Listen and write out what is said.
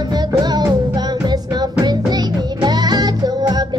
The globe. I miss my friends, take me back to.